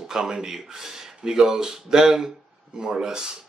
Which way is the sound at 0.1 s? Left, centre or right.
Centre.